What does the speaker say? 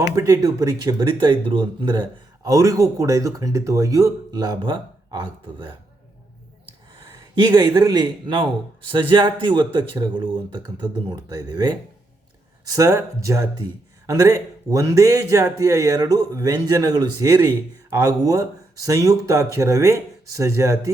Competitive ಪರೀಕ್ಷೆ ಬರಿತಾ ಇದ್ದರು ಅಂತಂದ್ರೆ ಅವರಿಗೂ ಕೂಡ ಇದು ಖಂಡಿತವಾಗಿಯೂ ಲಾಭ ಆಗ್ತದೆ. ಈಗ ಇದರಲ್ಲಿ ನಾವು ಸಜಾತಿ ಒತ್ತಕ್ಷರಗಳು ಅಂತಕ್ಕಂಥದ್ದು ನೋಡ್ತಾ ಇದ್ದೇವೆ. ಸಜಾತಿ ಅಂದರೆ ಒಂದೇ ಜಾತಿಯ ಎರಡು ವ್ಯಂಜನಗಳು ಸೇರಿ ಆಗುವ ಸಂಯುಕ್ತಾಕ್ಷರವೇ ಸಜಾತಿ.